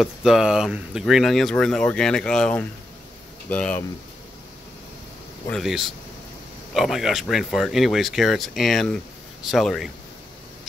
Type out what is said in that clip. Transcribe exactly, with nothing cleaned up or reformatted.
But the, um, the green onions were in the organic aisle. The, um, what are these? Oh my gosh, brain fart. Anyways, carrots and celery.